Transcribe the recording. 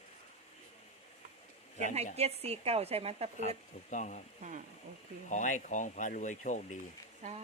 เขียนให้749ใช่ไหมตะปืด ครับถูกต้องครับ โอเค ขอให้ของพารวยโชคดี สา